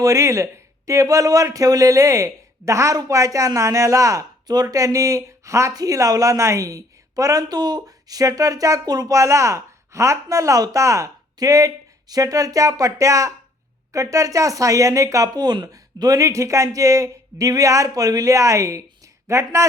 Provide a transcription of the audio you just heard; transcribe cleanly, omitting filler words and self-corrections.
वरील टेबलवर ठेवलेले 10 रुपयाच्या नाण्याला चोरट्यांनी हातही लावला नाही, परंतु शटरच्या कुलपाला हात न लावता थेट शटरच्या पट्ट्या कटरच्या साह्याने कापून दोन्ही ठिकाणचे DVR पळविले आहे. घटना.